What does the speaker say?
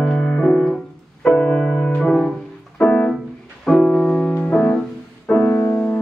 (no speech)